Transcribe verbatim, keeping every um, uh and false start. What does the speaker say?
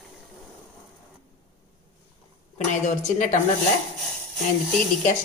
இப்போ நான் இதை ஒரு சின்ன டம்ளரில் நான் இந்த டீ டிகாஷன்.